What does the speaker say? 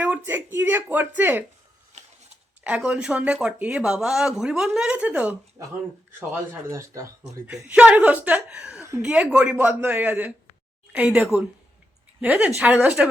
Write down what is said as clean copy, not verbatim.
উঠছে, কি যে করছে। এখন সন্ধে এ বাবা, ঘড়ি বন্ধ হয়ে গেছে তো। এখন সকাল 10:30 ঘড়িতে। 10:30 গিয়ে ঘড়ি বন্ধ হয়ে গেছে। এই দেখুন, দেখেছেন 10:30।